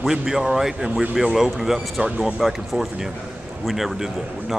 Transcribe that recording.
We'd be all right, and we'd be able to open it up and start going back and forth again. We never did that.